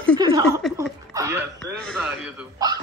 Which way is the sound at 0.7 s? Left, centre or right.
Centre.